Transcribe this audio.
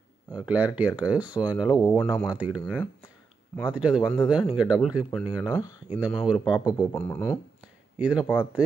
கிளாரிட்டியாக இருக்காது. ஸோ அதனால் ஒவ்வொன்றா மாற்றிக்கிடுங்க. மாற்றிட்டு அது வந்ததை நீங்கள் டபுள் கிளிக் பண்ணிங்கன்னா இந்த மாதிரி ஒரு பாப்பப் ஓப்பன் பண்ணும். இதில் பார்த்து.